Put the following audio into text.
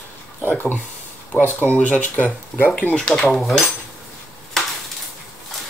Taką płaską łyżeczkę gałki muszkatołowej.